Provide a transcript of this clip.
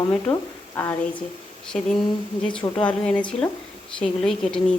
Tomato আর এই যে সেদিন যে ছোটো আলু এনেছিল সেগুলোই কেটে নিয়ে।